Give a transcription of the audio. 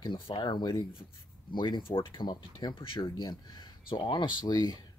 In the fire and waiting for it to come up to temperature again. So honestly,